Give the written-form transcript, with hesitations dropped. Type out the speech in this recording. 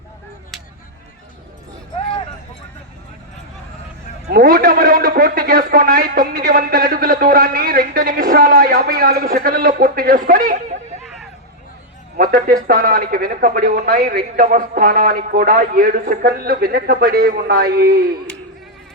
మూడవ రౌండ్ పూర్తి చేసుకున్నాయి. 900 అడుగుల దూరాన్ని 2 నిమిషాల 54 సెకండ్లలో పూర్తి చేసుకొని మొదటి స్థానానికి వెనుకబడి ఉన్నాయి. రెండవ స్థానానికి కూడా 7 సెకండ్లు వెనుకబడి ఉన్నాయి.